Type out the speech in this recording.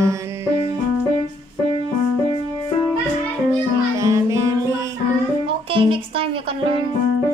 Family. Okay, next time you can learn.